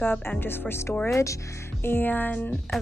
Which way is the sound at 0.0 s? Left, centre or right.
Centre.